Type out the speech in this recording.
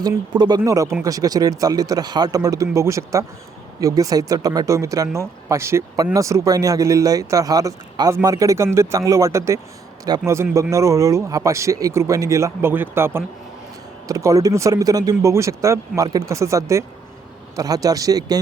अजून पुढं बघणार आपण कसे कसे रेट चालले. तर हा टोमॅटो तुम्ही बघू शकता, योग्य साईजचा टोमॅटो मित्रांनो, 550 रुपयांनी हा गेलेला आहे. तर हा आज मार्केट एकंदरीत चांगलं वाटत आहे. तर आपण अजून बघणार हळूहळू. हा 501 रुपयांनी गेला, बघू शकता आपण. तर क्वालिटीनुसार मित्रांनो तुम्ही बघू शकता मार्केट कसं चालते. तर हा 481.